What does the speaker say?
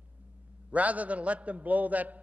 Rather than let them blow that